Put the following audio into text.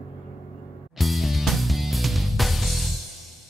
(no speech)